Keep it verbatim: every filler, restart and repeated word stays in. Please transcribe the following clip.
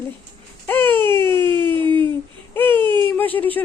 এই এই মশারি।